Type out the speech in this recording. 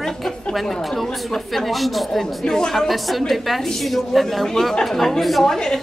When the clothes were finished, they'd have their Sunday best, then their work clothes.